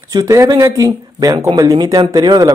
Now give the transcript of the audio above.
Si ustedes ven aquí, vean cómo el límite anterior de la